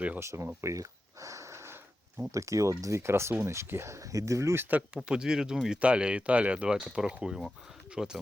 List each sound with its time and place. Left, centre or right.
0.2 s speech: right
0.6 s a sound: right
2.3 s speech: right
5.0 s speech: centre